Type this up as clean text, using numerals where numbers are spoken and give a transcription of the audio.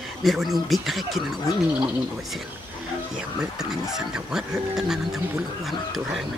Me rawa niu beitaka kina na wai ni gunugunu, sega. Ia baleta ga ni sa da vakararavi ga na noda bula vua na Turaga.